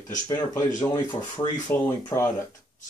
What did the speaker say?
The spinner plate is only for free-flowing product.